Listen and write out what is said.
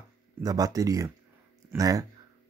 Da bateria, né?